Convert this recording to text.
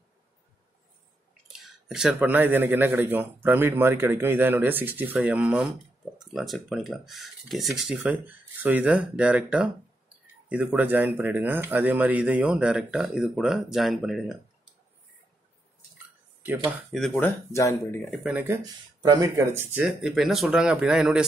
Extract பண்ணால் இது எனக்கு என்ன கிடைக்கும்? பிரமிட் மாதிரி கிடைக்கும். இதான் என்னுடைய 65 mm. பார்த்துக்கலாம், செக் பண்ணிக்கலாம். ஓகே, 65. ஸோ இதை டைரெக்டாக இது கூட ஜாயின் பண்ணிவிடுங்க. அதே மாதிரி இதையும் டைரெக்டாக இது கூட ஜாயின் பண்ணிவிடுங்க. ஓகேப்பா, இது கூட ஜாயின் பண்ணிவிடுங்க. இப்போ எனக்கு பிரமிட் கிடச்சிச்சு. இப்போ என்ன சொல்கிறாங்க அப்படின்னா, என்னுடைய